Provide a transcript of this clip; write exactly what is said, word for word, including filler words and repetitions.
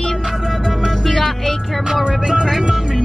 He got a caramel ribbon crunch.